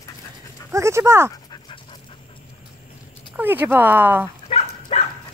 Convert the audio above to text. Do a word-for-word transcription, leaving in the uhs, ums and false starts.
Go get your ball. Go get your ball.